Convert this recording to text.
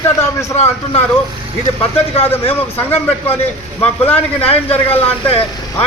ఆఫీసరా అంటున్నారు. ఇది పద్ధతి కాదు. మేము ఒక సంఘం పెట్టుకొని మా కులానికి న్యాయం జరగాల అంటే.